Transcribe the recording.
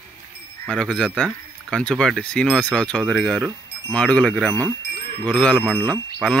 మరొక జత కంచుపాటి శ్రీనివాసరావు చౌదరి గారు, మాడుగుల గ్రామం, గురజాల మండలం, పల్నాడు.